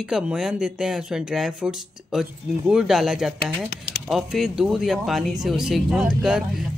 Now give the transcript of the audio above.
का मोयन देते हैं, उसमें ड्राई फ्रूट्स और गुड़ डाला जाता है और फिर दूध या पानी से उसे गूंथ कर।